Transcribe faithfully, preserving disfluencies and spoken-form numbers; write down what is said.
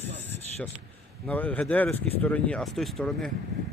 Щас, на ГДРівській стороні, а з тої сторони.